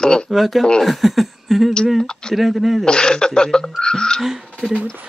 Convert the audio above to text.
わか。